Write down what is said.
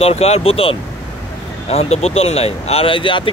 দরকার বোতল, এখন তো বোতল নাই। আর এই যে আতিক।